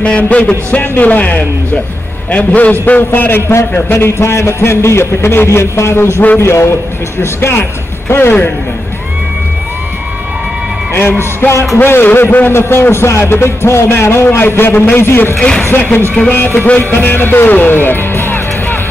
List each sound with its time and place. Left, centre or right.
0.2 s a man's voice: left
7.2 s a man's voice: left
10.9 s music: left
11.8 s a man's voice: left